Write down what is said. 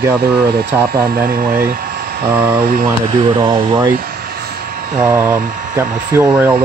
Together, or the top end anyway. We want to do it all right. Got my fuel rail.